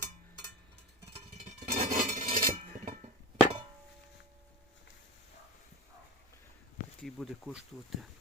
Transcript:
Такий буде коштувати.